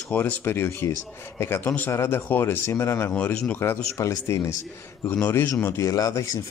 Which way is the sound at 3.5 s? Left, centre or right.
Left.